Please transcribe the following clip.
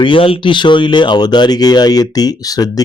Reality ഷോയിലെ അവതാരികയായി എത്തി.